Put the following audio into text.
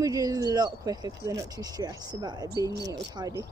We do this a lot quicker because they're not too stressed about it being neat or tidy.